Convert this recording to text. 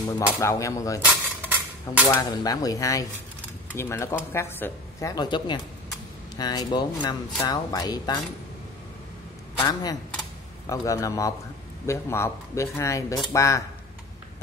11 đầu nha mọi người. Hôm qua thì mình bán 12, nhưng mà nó có khác đôi chút nha. 2 4 5 6 7 8 8 ha. Bao gồm là 1 BH1, BH2, BH3.